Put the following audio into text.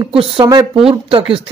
कुछ समय पूर्व तक।